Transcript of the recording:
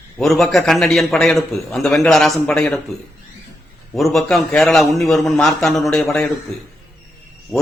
ஒரு பக்கம் கன்னடியன் படையெடுப்பு, அந்த வெங்கலராசன் படையெடுப்பு, ஒரு பக்கம் கேரளா உன்னிவர்மன் மார்த்தாண்டனுடைய படையெடுப்பு.